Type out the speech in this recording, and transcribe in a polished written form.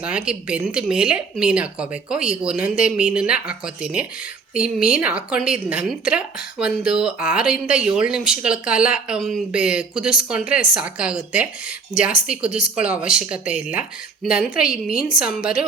ಚೆನ್ನಾಗಿ ಬೆಂದ ಮೇಲೆ ಮೀನು ಹಾಕ್ಕೋಬೇಕು. ಈಗ ಒಂದೊಂದೇ ಮೀನನ್ನು ಹಾಕೋತೀನಿ. ಈ ಮೀನು ಹಾಕ್ಕೊಂಡಿದ ನಂತರ ಒಂದು 6ರಿಂದ 7 ನಿಮಿಷಗಳ ಕಾಲ ಕುದಿಸ್ಕೊಂಡ್ರೆ ಸಾಕಾಗುತ್ತೆ. ಜಾಸ್ತಿ ಕುದಿಸ್ಕೊಳ್ಳೋ ಅವಶ್ಯಕತೆ ಇಲ್ಲ. ನಂತರ ಈ ಮೀನು ಸಾಂಬಾರು.